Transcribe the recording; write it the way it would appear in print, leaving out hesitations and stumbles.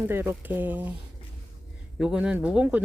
이렇게 요거는 모봉.